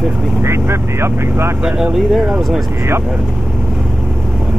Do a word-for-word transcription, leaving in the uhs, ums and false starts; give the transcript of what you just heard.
Fifty. eight fifty, yep, exactly. That L E there, that was a nice machine. Yep. Right?